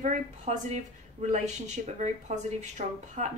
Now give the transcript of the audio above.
Very positive relationship, a very positive, strong partnership.